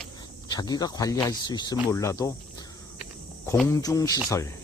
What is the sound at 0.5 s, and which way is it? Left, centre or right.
Speech, centre.